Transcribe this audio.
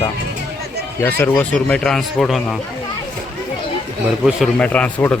या सर्व सुरमई ट्रान्सपोर्ट होणार, भरपूर सुरमई ट्रान्सपोर्ट.